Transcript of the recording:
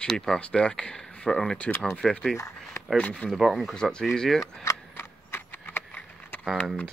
Cheapass deck for only £2.50. Open from the bottom because that's easier. And